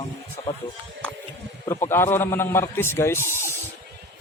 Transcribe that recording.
Sabado. Pero pag araw naman ng Martes, guys,